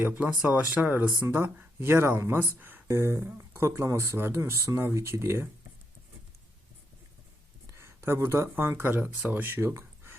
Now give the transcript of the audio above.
Yapılan savaşlar arasında yer almaz. Kodlaması var değil mi? Sınav 2 diye. Tabi burada Ankara Savaşı yok.